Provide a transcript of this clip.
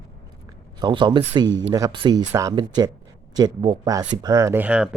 2 2 เป็น 4 นะครับ 4 3 เป็น 7 7บวก8 15 ได้ 5